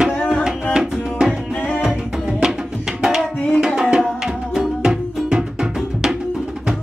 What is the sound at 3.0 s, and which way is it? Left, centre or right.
Tabla, centre.